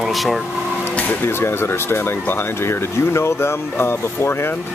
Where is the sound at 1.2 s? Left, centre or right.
Left.